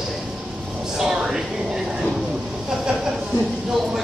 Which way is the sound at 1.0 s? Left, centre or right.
Centre.